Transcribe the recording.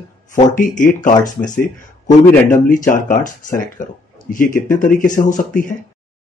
48 cards में से कोई भी randomly 4 cards select करो। ये कितने तरीके से हो सकती है?